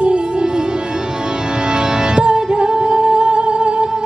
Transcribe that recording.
तर।